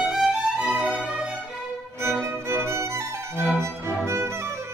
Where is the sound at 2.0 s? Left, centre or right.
Right.